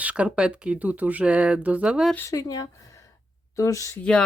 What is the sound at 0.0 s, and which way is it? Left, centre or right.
Speech, right.